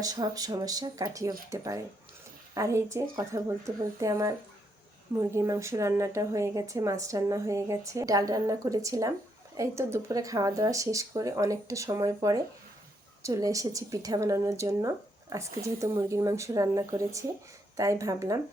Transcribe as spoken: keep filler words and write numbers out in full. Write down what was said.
সব সমস্যা কাটিয়ে উঠতে পারে। আর এই যে কথা বলতে বলতে আমার মুরগির মাংস রান্নাটা হয়ে গেছে, মাছ রান্না হয়ে গেছে, ডাল রান্না করেছিলাম। এই তো দুপুরে খাওয়া দাওয়া শেষ করে অনেকটা সময় পরে চলে এসেছি পিঠা বানানোর জন্য। আজকে যেহেতু মুরগির মাংস রান্না করেছি, তাই ভাবলাম।